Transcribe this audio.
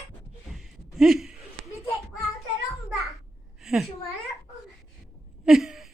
Bir tekme atarım da. Şımarık.